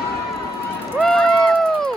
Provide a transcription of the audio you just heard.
Woo!